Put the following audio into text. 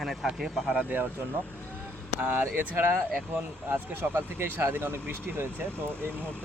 এখানে থাকে পাহারা দেওয়ার জন্য। আর এছাড়া এখন আজকে সকাল থেকেই সারাদিন অনেক বৃষ্টি হয়েছে, তো এই মুহূর্তে।